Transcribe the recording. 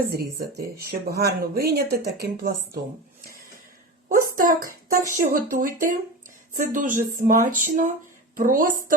Зрізати, щоб гарно вийняти таким пластом. Ось так. Так що готуйте. Це дуже смачно, просто.